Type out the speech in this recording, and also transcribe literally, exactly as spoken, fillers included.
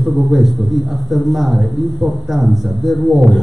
Proprio questo, di affermare l'importanza del ruolo.